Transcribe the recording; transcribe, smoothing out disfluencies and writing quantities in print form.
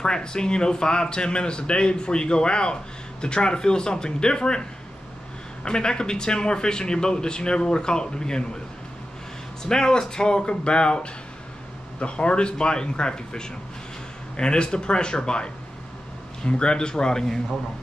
Practicing, you know, 5-10 minutes a day before you go out to try to feel something different. I mean, that could be 10 more fish in your boat that you never would have caught to begin with. So now let's talk about the hardest bite in crappie fishing, and it's the pressure bite. I'm gonna grab this rod again, hold on.